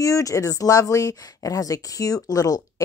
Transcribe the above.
Huge. It is lovely. It has a cute little